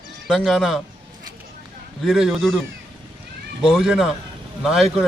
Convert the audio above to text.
తెలంగాణ వీర యోధుడు, బహుజన నాయకుడు.